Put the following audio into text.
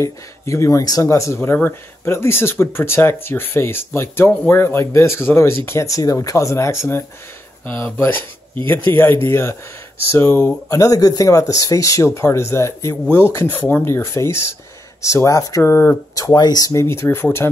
You could be wearing sunglasses, whatever, but at least this would protect your face. Like, don't wear it like this, because otherwise you can't see. That would cause an accident. But you get the idea. So another good thing about this face shield part is that it will conform to your face. So after twice, maybe 3 or 4 times